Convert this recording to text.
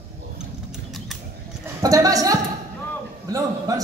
Petembak siap? Belum.